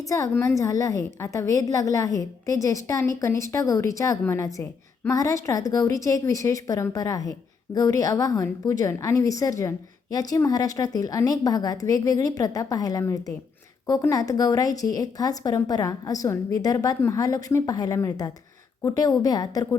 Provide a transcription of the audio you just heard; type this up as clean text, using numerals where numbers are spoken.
आगमन झालं आहे. आता वेध लागला आहे ते ज्येष्ठा आणि कनिष्ठा गौरीच्या आगमनाचे. महाराष्ट्रात गौरीची एक विशेष परंपरा आहे. गौरी आवाहन, पूजन आणि विसर्जन याची महाराष्ट्रातील अनेक भागात वेगवेगळी प्रथा पाहायला मिळते. कोकणात गौराईची एक खास परंपरा असून विदर्भात महालक्ष्मी पाहायला मिळतात. कुठे उभ्या तर कुठे.